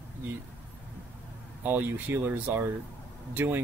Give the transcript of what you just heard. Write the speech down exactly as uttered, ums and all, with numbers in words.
You, all you healers are doing.